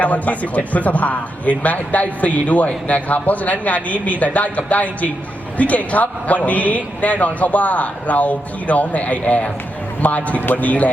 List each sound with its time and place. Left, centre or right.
0.0 s a man's voice: left